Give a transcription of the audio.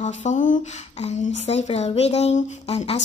Phone and save the reading and.